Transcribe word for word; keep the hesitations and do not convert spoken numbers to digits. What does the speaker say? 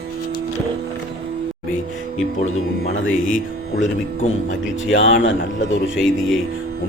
இப்பொழுது உன் மனதை குளிர்விக்கும் மகிழ்ச்சியான நல்லதொரு செய்தியை உன்.